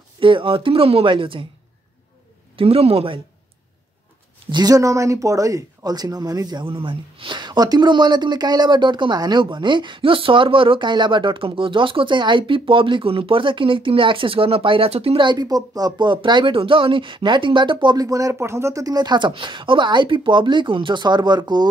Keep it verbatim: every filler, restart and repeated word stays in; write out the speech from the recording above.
ए तिम्रो मोबाइल यो चाहिँ तिम्रो मोबाइल झिझो नमानी पढ है, अल्छी नमानी झ्याउ नमानी। अँ तिम्रो मोबाइलमा तिमीले काइलाबा डट कम हान्यौ भने यो सर्भर हो काइलाबा डट कमको, जसको चाहिँ आइपी पब्लिक हुनुपर्छ, किनकि तिमीले एक्सेस गर्न पाइरहेको छौ। तिम्रो आइपी प्राइभेट हुन्छ अनि न्याटिङबाट पब्लिक बनाएर पठाउँछ, त्यो तिमीलाई थाहा छ। अब आइपी पब्लिक हुन्छ सर्भरको।